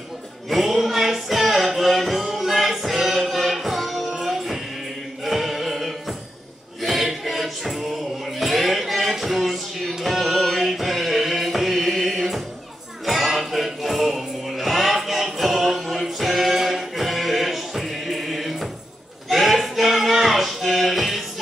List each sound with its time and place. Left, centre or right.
0.5 s music: centre
5.2 s chant: centre
5.8 s music: centre